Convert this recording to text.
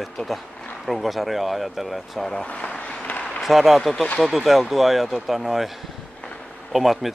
Runkosarjaa ajatellen, että saadaan totuteltua ja omat mitä.